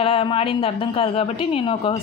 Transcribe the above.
మాడింది అర్థం కాదు కాబట్టి నేను ఒక